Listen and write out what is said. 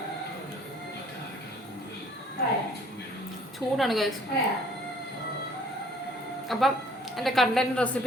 ചൂടാണ് ഗൈസ്. അപ്പം എന്റെ കണ്ടന്റ് റെസിപ്പി.